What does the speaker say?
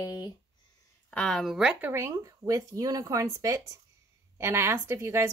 A Wreck-A-Ring with unicorn spit, and I asked if you guys